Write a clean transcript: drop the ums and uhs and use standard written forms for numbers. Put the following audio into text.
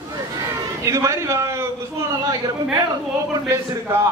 இது மாதிரி புஷ்பவனம்லாம் வைக்கிறப்ப மேல வந்து ஓப்பன் பிளேஸ் இருக்கா?